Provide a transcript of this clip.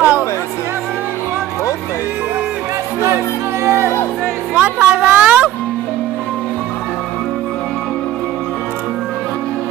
Both faces. Both faces. 150.